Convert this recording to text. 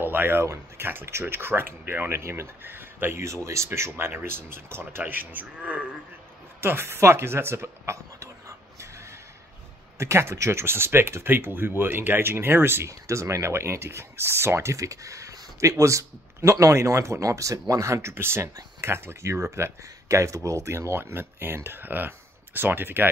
Galileo and the Catholic Church cracking down on him, and they use all their special mannerisms and connotations. What the fuck is that supposed... Oh, Madonna. The Catholic Church was suspect of people who were engaging in heresy. Doesn't mean they were anti-scientific. It was not 99.9%, 100% Catholic Europe that gave the world the Enlightenment and scientific age.